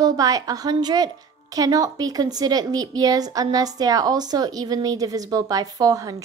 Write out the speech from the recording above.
By 100 cannot be considered leap years unless they are also evenly divisible by 400.